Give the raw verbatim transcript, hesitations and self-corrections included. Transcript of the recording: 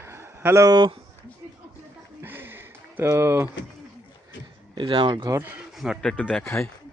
Hello. তো এই যে আমার ঘর, ঘরটা একটু দেখাই।